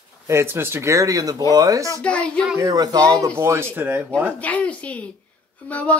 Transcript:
Hey, it's Mr. Gearity and the boys. Here with all the boys today. What? Dynasty.